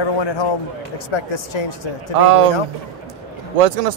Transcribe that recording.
Everyone at home expect this change to be? Do we know? Well, it's going to